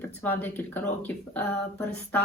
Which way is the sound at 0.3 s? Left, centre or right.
Centre.